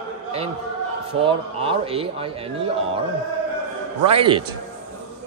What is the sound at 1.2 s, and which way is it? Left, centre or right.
A man's voice, centre.